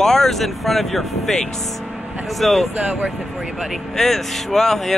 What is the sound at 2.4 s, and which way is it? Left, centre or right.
Speech, centre.